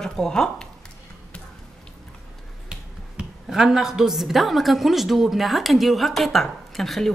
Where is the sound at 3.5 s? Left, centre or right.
Centre.